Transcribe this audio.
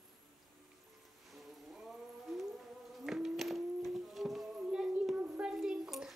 Là, il manque pas de déco.